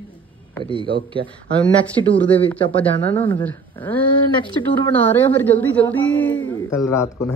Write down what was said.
ठीक है, okay. Next tour दे विच आपां जाना ना हुण फिर। नेक्स्ट टूर बना रहे हैं फिर जल्दी जल्दी। कल रात को ना।